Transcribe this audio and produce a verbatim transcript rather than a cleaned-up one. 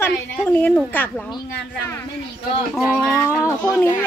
พรุ่งนี้หนูกลับเหรอ มีงานรำไม่มีก็ อ๋อพรุ่งนี้